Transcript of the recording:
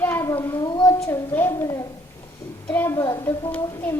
Треба молодшим вибрати, треба допомогти.